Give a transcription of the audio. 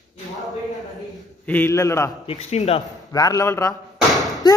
ஏய் இல்லை இல்லைடா, எக்ஸ்ட்ரீம்டா, வேற லெவல்டா.